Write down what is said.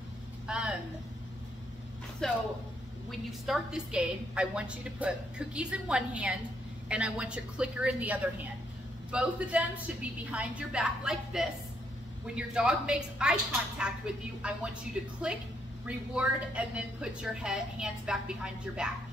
So when you start this game, I want you to put cookies in one hand and I want your clicker in the other hand. Both of them should be behind your back like this. When your dog makes eye contact with you, I want you to click, reward, and then put your hands back behind your back.